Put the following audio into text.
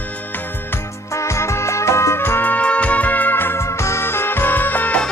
(no speech)